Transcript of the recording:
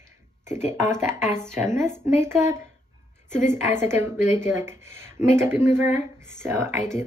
To get off the Extremis makeup. So this acts like a really good like makeup remover. So I do.